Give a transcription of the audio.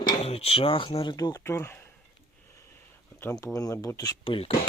Рычаг на редуктор. А там повинна бути шпилька.